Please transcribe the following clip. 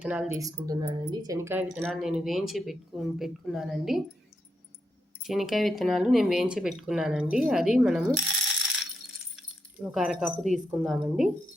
విత్తనాలు తీసుకుంటున్నానండి. శనక్కాయ విత్తనాలు నేను వేయించి పెట్టుకున్నానండి. శనక్కాయ విత్తనాలు నేను వేయించి పెట్టుకున్నానండి. అది మనము ఒక అరకప్పు తీసుకుందామండి.